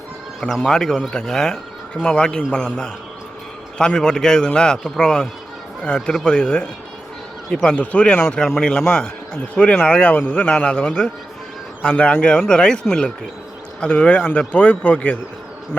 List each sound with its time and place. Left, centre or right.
0.4 s a man's voice: centre
13.8 s a man's voice: centre